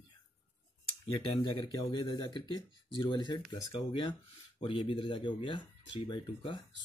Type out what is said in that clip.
ये 10 जाकर क्या हो गया, इधर जाकर के 0 वाली साइड प्लस का हो गया, और ये भी इधर जाके हो गया 3/2 का।